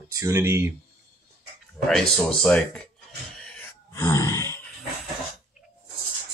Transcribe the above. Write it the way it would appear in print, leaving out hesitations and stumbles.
Opportunity, right? So it's like,